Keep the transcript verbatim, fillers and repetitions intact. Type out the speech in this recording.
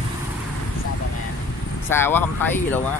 Xa quá không thấy gì luôn á.